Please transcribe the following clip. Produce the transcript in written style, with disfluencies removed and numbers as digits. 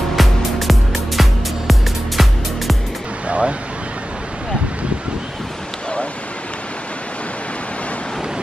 That way? Yeah. That way?